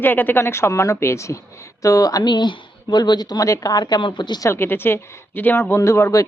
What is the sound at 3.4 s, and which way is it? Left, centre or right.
Speech, left.